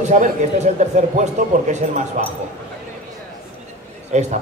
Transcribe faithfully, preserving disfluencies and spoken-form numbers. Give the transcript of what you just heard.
Saber que este es el tercer puesto porque es el más bajo. Esta.